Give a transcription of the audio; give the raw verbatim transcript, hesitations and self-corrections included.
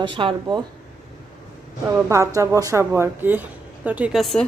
সারবো, তারপর ভাতটা বসাবো আর কি। তো ঠিক আছে।